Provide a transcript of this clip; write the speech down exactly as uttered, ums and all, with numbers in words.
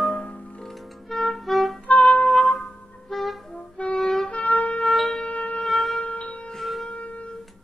(no speech)